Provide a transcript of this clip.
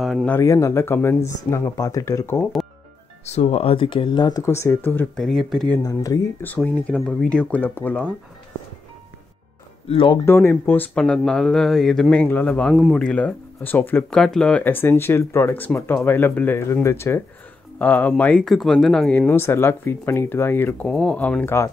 நிறைய நல்ல கமெண்ட்ஸ் நாங்கள் பார்த்துட்டு இருக்கோம். ஸோ அதுக்கு எல்லாத்துக்கும் சேர்த்து ஒரு பெரிய பெரிய நன்றி. ஸோ இன்றைக்கி நம்ம வீடியோக்குள்ளே போகலாம். லாக்டவுன் இம்போஸ் பண்ணதுனால எதுவுமே எங்களால் வாங்க முடியல. ஸோ ஃப்ளிப்கார்ட்டில் எசென்ஷியல் ப்ராடக்ட்ஸ் மட்டும் அவைலபிள் இருந்துச்சு. மைக்குக்கு வந்து நாங்கள் இன்னும் செர்லாக் ஃபீட் பண்ணிக்கிட்டு தான் இருக்கோம். அவனுக்கு.